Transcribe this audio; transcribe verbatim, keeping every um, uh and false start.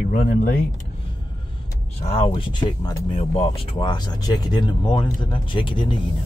Running late. So I always check my mailbox twice. I check it in the mornings and I check it in the evening.